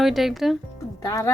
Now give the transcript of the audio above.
ওইটা একটু। দাঁড়া।